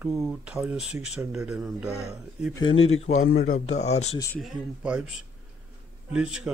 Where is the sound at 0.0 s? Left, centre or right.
Centre.